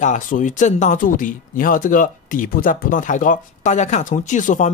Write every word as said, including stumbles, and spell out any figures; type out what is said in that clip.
啊，属于震荡筑底，然后这个底部在不断抬高。大家看，从技术方面。